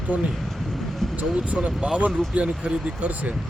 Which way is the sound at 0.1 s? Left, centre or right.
Right.